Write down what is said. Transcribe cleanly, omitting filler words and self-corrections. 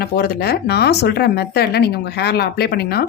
போகிறதில்ல. நான் சொல்கிற மெத்தடில் நீங்கள் உங்கள் ஹேரில் அப்ளை பண்ணிங்கன்னா.